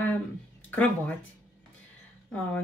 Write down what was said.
Кровать.